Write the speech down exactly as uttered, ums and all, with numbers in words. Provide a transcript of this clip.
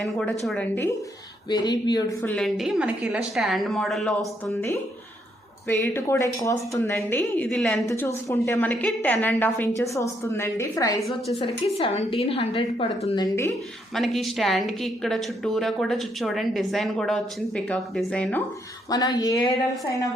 కూడా చూడండి, very beautiful అండి. మనకి ఇలా స్టాండ్ మోడల్లో వస్తుంది. వెయిట్ కూడా ఎక్కువ వస్తుందండి. ఇది లెంత్ చూసుకుంటే మనకి ten and half inches వస్తుందండి. ప్రైస్ వచ్చేసరికి సెవెంటీన్ హండ్రెడ్ పడుతుందండి. మనకి ఈ స్టాండ్కి ఇక్కడ చుట్టూరా కూడా చూడండి, డిజైన్ కూడా వచ్చింది, పికాక్ డిజైన్. మనం ఏ ఐడల్స్ అయినా.